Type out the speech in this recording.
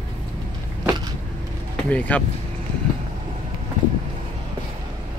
นี่ครับ